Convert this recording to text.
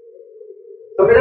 तो मेरे